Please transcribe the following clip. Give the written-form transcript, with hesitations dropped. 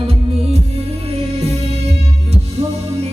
วันนี้ คงไม่